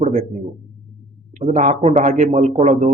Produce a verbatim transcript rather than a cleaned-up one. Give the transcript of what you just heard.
ಬಿಡ್ಬೇಕು ನೀವು. ಅದನ್ನು ಹಾಕ್ಕೊಂಡು ಹಾಗೆ ಮಲ್ಕೊಳ್ಳೋದು.